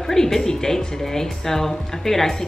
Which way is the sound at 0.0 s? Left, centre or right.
Centre.